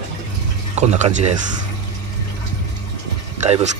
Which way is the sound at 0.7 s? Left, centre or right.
Centre.